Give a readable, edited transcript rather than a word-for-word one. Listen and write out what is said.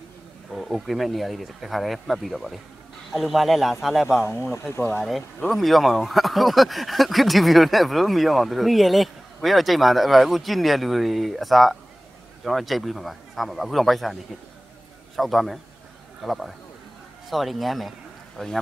ဟို okay မဲ့နေရာလေးတွေတခါတည်းမှတ်ပြီးတော့ပါလေ။ အလူမလည်းလာစားလိုက်ပါအောင်လို့ဖိတ်ခေါ်ပါတယ်။ ဘလို့မီတော့မှာအခုဒီဗီဒီယိုနဲ့ဘလို့မီတော့မှာသူတို့ မိရလေ။ ကိုရတော့ကြိတ်မှာအခုကြည့်နေတဲ့လူတွေအစားကျွန်တော်ကြိတ်ပြီးမှာပါစားမှာပါ။အခုတော့ပိုက်စားနေရှောက်သွားမယ်တော့ပါပဲ။ Sorry ငမ်းမယ်။ ည။